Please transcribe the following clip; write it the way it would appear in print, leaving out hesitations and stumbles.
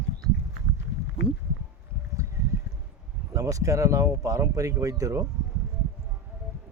ನಮಸ್ಕಾರ, ನಾವು ಪಾರಂಪರಿಕ ವೈದ್ಯರು.